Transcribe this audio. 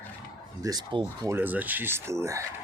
Десь полполя зачистили.